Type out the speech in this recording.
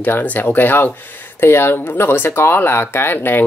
Cho nó sẽ ok hơn. Thì nó vẫn sẽ có là cái đèn.